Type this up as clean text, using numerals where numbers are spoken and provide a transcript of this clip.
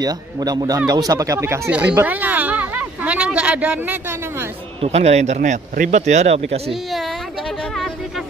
Ya, mudah-mudahan nggak usah pakai aplikasi, ribet. Mana nggak ada net ana, Mas. Tuh kan nggak ada internet, ribet ya ada aplikasi. Iya, nggak ada aplikasi.